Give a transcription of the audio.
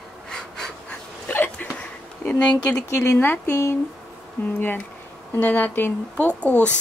Yan na yung kilikili natin. Yan. Ano natin? Focus.